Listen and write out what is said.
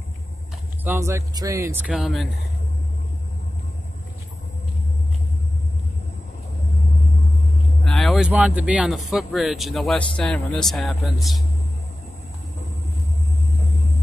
Sounds like the train's coming. And I always wanted to be on the footbridge in the West End when this happens.